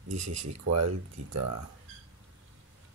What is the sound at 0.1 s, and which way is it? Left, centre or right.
Speech, right.